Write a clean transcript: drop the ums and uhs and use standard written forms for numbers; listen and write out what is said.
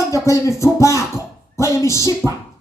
Kwenye mifupa yako, kwenye mishipa.